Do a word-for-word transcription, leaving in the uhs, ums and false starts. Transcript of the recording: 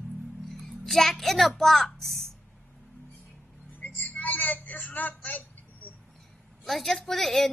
Jack in a Box. I tried it. It's not that good. Let's just put it in.